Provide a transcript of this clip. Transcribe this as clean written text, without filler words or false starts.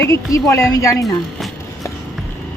এটাকে কি বলে আমি জানি না।